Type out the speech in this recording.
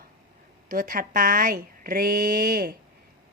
ตัวถัดไป เร